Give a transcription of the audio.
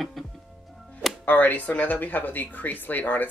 Alrighty, so now that we have the crease laid on, it's